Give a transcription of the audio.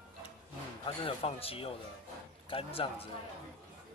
它真的有放鸡肉的肝脏之类的。